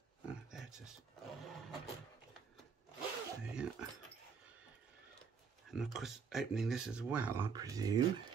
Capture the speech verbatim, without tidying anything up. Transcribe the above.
Oh, there it is. So, yeah. And of course, opening this as well, I presume.